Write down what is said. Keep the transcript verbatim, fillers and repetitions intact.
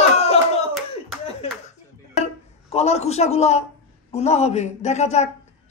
কলার খোসাগুলা গুণা হবে, দেখা যাক।